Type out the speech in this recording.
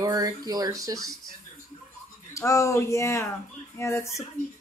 Auricular cysts. Oh, yeah. Yeah, that's.